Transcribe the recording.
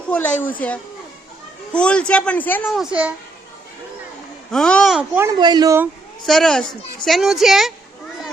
ફૂલ આવ્યું છે? ફૂલ છે, પણ શેનું છે? હા, કોણ બોલ્યું? સરસ. શેનું છે?